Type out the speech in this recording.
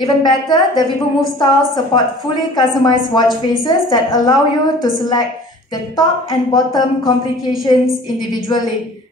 Even better, the Vivomove Style support fully customized watch faces that allow you to select the top and bottom complications individually.